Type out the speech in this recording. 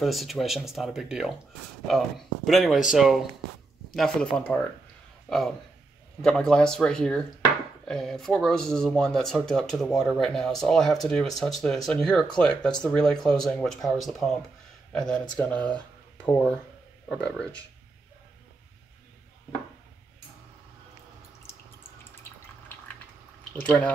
For this situation, it's not a big deal. But anyway, so now for the fun part. I've got my glass right here, and Four Roses is the one that's hooked up to the water right now. So all I have to do is touch this, and you hear a click. That's the relay closing, which powers the pump, and then it's gonna pour our beverage. Which right now